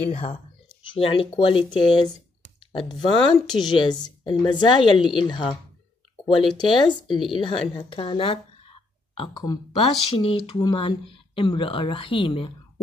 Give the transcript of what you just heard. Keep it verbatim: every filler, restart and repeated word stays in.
إلها. شو يعني qualities؟ Advantages، المزايا اللي إلها. Qualities اللي إلها إنها كانت a compassionate woman، امرأة رحيمة.